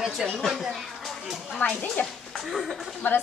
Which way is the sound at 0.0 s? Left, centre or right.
Centre.